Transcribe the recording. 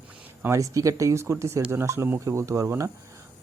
আমার স্পিকারটা ইউজ করতেছি, এর জন্য আসলে মুখে বলতে পারবো না।